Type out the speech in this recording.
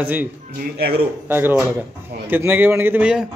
जी agro agro वाला का। कितने की बन गई थी भैया?